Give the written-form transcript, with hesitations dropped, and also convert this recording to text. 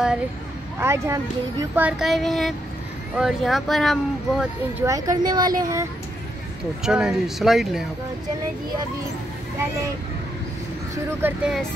और आज हम हिल व्यू पार्क आए हुए हैं और यहाँ पर हम बहुत इंजॉय करने वाले हैं। तो चलें जी, स्लाइड लें आप। तो चलें जी, अभी पहले शुरू करते हैं।